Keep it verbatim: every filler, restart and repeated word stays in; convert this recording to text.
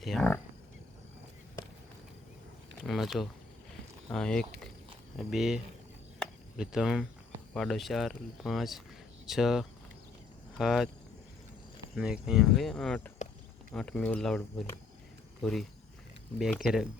થયા. આમાં જો આ એક, બે, ત્રણ, પાડો ચાર, પાંચ, છ, સાત અને એક અહીંયા આઠ. આઠમી ઓલાવડ પૂરી પૂરી બે ઘેરે.